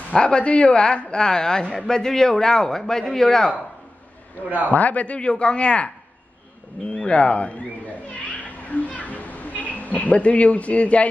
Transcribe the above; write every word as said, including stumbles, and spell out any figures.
Hả, bê chú Du hả? Rồi rồi, bê chú Du đâu? Bê chú Du đâu? Mà bê chú Du con nha. Đúng rồi. Bê chú Du chơi.